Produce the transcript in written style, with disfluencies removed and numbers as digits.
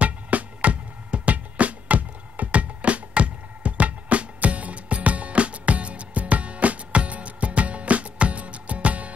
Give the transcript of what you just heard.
(no speech)